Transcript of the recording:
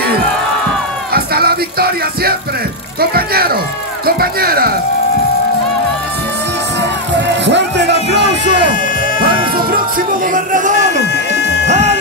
Hasta la victoria siempre, compañeros, compañeras. Fuerte el aplauso para nuestro próximo gobernador.